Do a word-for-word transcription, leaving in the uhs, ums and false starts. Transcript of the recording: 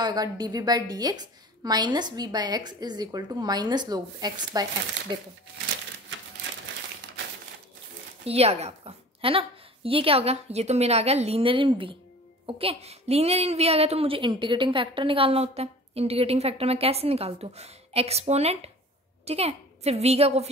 होगा d v by d x minus v by x is equal to minus log x by x। देखो ये आ गया आपका, है ना। ये क्या हो गया, ये तो मेरा आ गया linear in v। Okay, linear in v आ गया तो मुझे इंटीग्रेटिंग फैक्टर निकालना होता है। इंटीग्रेटिंग फैक्टर मैं कैसे निकालती हूँ, एक्सपोनेंट, ठीक है, फिर v का।